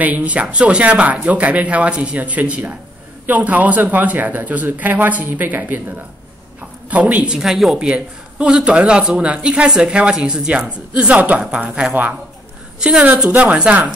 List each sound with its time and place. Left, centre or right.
0.0 s speech: centre